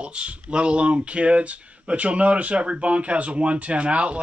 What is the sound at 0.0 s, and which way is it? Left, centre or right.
Speech, right.